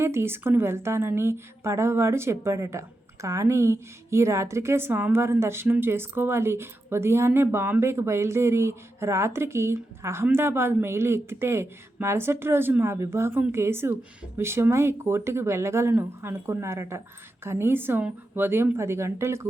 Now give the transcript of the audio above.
తీసుకుని వెళ్తానని పడవవాడు చెప్పాడట. కానీ ఈ రాత్రికే స్వామివారిని దర్శనం చేసుకోవాలి. ఉదయాన్నే బాంబేకి బయలుదేరి రాత్రికి అహ్మదాబాద్ మెయిలు ఎక్కితే మరుసటి రోజు మా విభాగం కేసు విషయమై కోర్టుకి వెళ్ళగలను అనుకున్నారట. కనీసం ఉదయం 10 గంటలకు.